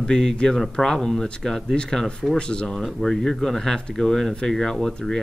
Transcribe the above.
Be given a problem that's got these kind of forces on it where you're going to have to go in and figure out what the